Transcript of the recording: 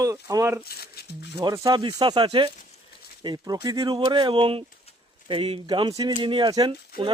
আমার ভরসা বিশ্বাস আছে এই প্রকৃতির উপরে এবং এই গামসিনী যিনি আছেন।